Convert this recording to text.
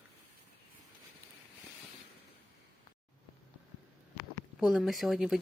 Були ми сьогодні в